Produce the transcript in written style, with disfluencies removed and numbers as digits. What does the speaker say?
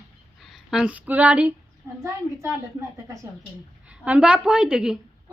आणि गाडी? आणि जाईन की चालत नाही तर कशावर तरी. आणि बापू आहे ते की.